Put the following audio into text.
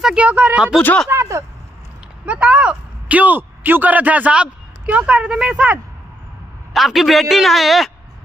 ऐसा क्यों कर रहे थे? हाँ, पूछो। साथ? बताओ। क्यों क्यों कर रहे थे साहब? क्यों कर रहे थे मेरे साथ? आपकी बेटी ना है।